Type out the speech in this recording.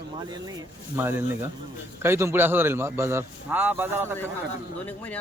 माल येईल नाही. माल येईल नाही का? काही इथून पुढे असंच राहील बाजार? हा, बाजार आता कमी. 2 एक महिने.